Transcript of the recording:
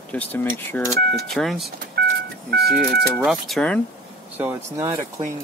just to make sure it turns. You see it's a rough turn, so it's not a clean.